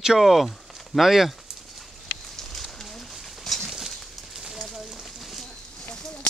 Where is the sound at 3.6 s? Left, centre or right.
Centre.